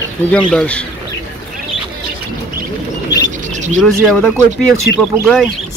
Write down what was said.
Идем дальше. Друзья, вот такой певчий попугай.